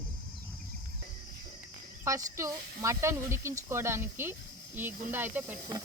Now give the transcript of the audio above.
First mutton ఉడికించుకోవడానికి ఈ గుండా అయితే పెట్టుకుంటున్నాను.